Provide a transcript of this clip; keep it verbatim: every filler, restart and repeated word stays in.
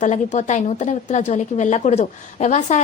తొలగిపోతాయి. నూతన వ్యక్తుల జోలికి వెళ్ళకూడదు. వ్యవసాయ.